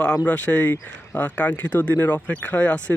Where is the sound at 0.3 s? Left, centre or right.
Left.